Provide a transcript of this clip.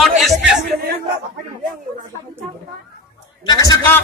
Speech. Tei kaisa kok.